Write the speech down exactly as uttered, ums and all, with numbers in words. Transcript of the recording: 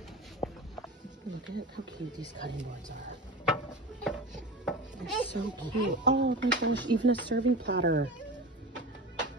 Look at how cute these cutting boards are. They're so cute. Oh my gosh, even a serving platter.